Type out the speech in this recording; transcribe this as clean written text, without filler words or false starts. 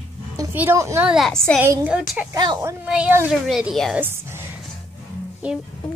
If you don't know that saying, go check out one of my other videos. You